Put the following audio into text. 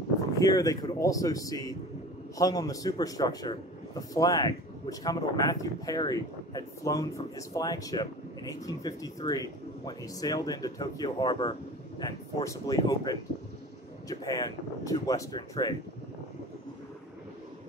From here, they could also see, hung on the superstructure, the flag which Commodore Matthew Perry had flown from his flagship in 1853 when he sailed into Tokyo Harbor and forcibly opened Japan to Western trade.